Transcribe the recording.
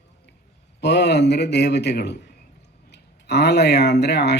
ಪ ಅಂದರೆ ದೇವತೆಗಳು, ಆಲಯ ಅಂದರೆ.